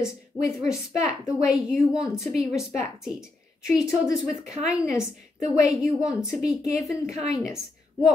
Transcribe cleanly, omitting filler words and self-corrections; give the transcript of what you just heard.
With respect the way you want to be respected. Treat others with kindness the way you want to be given kindness. What